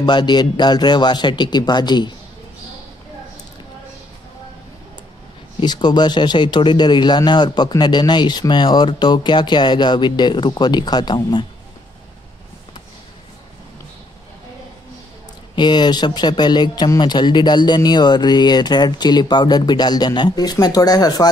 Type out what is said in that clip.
बाद ये डाल रहे वासेटी की भाजी। इसको बस ऐसे ही थोड़ी देर हिलाना है और पकने देना है। इसमें और तो क्या क्या आएगा अभी रुको दिखाता हूँ मैं। ये सबसे पहले एक चम्मच हल्दी डाल देनी है और ये red chilli powder भी डाल देना है। इसमें थोड़ा सा स्वाद।